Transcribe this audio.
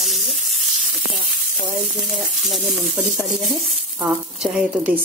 अच्छा, ऑयल जो है मैंने मूंगफली का लिया है, आप चाहे तो देसी।